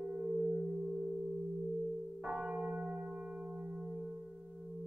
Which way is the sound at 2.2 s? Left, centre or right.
Centre.